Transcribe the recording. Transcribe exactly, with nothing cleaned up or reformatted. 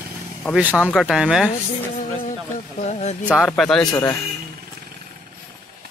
अभी शाम का टाइम है, चार पैंतालीस हो रहा है।